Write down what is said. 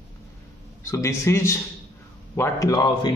So this is what law of